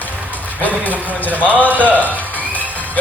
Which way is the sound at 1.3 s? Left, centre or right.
Right.